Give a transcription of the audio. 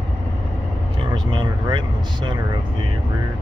Camera's mounted right in the center of the rear